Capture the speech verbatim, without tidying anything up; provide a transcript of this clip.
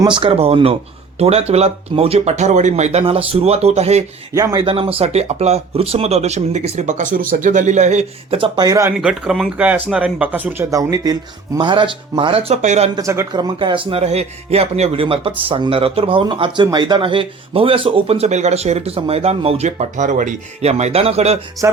नमस्कार भावांनो, थोड्याच वेळात मौजे पठारवाडी मैदानाला सुरुवात होत आहे. या मैदानासाठी आपला रुत्सम द्वादश हिंदकेसरी बकासूर सज्ज झालेला आहे. त्याचा पायरा आणि गट क्रमांक काय असणार आणि बकासूरच्या दावणीतील महाराज महाराजचा पायरा आणि त्याचा गट क्रमांक काय असणार आहे, हे आपण या व्हिडिओमार्फत सांगणार आहोत. तर भावांनो, आजचे मैदान आहे भव्य असं ओपनचं बैलगाडा शर्यतीचं मैदान मौजे पठारवाडी. या मैदानाकडं सर्व.